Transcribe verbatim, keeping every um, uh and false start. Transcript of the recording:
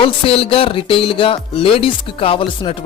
Wholesale గా, retail గా ladies కి కావలసినటువంటి.